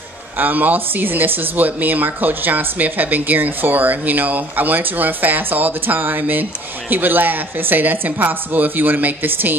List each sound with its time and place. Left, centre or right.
0.4 s speech: right